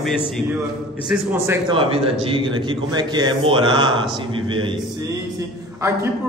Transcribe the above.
65. E vocês conseguem ter uma vida digna aqui? Como é que é morar, assim, viver aí? Sim, sim. Aqui por